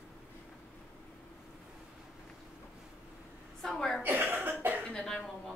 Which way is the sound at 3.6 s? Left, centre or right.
Centre.